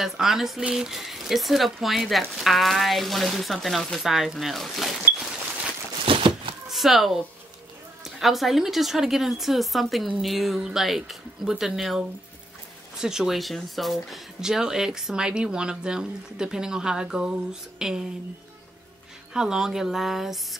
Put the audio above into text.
Honestly, it's to the point that I want to do something else besides nails. Like, so I was like, let me just try to get into something new, like with the nail situation. So GelX might be one of them, depending on how it goes and how long it lasts.